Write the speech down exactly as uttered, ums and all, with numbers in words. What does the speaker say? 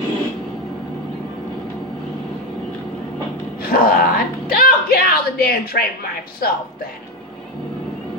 I'll get out of the damn train myself then.